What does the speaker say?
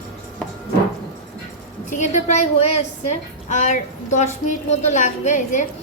চিকেনটা প্রায় হয়ে এসছে, আর 10 মিনিট মতো লাগবে। এই যে।